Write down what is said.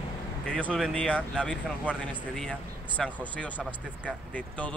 Que Dios os bendiga, la Virgen os guarde en este día, San José os abastezca de todo.